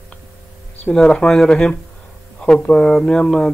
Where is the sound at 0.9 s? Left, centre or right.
Centre.